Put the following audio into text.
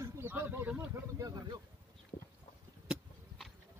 तो क्या कर रहे हो?